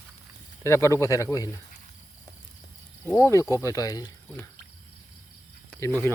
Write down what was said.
แต่ปลาดุกไปใส่แล้วก็บ่เห็นนะ โอ้ มีกบไปต่อยนี่ เห็นบ่พี่น้อง